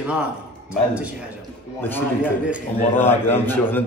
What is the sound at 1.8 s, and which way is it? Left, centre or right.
A man's voice, centre.